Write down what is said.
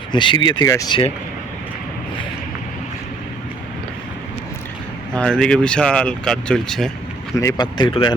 মানে সিরিয়া থেকে আসছে। আর এদিকে বিশাল কাজ চলছে, মানে এই পার থেকে একটু দেখেন।